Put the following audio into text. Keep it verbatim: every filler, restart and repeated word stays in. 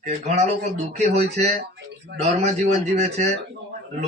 કે ઘણા લોકો દુઃખી હોય છે, ડરમાં જીવન જીવે છે.